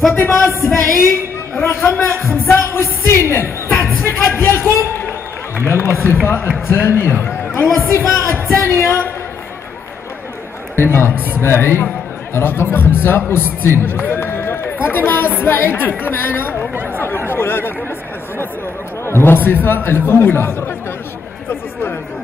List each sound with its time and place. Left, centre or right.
0.1 s a man's voice: left
0.5 s a woman's voice: left
4.0 s a sound: left
5.6 s a man's voice: left
8.5 s a man's voice: left
10.8 s a man's voice: left
16.7 s chatter: right
17.0 s speech: left
19.0 s a man's voice: left